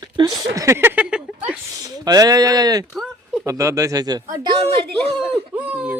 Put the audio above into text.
আয় আয় আয় আয় আয়। অর্ধ অর্ধ হয়েছে। ও ডাউন মার দিলাম।